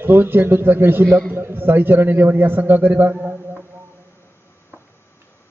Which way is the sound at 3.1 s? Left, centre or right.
Right.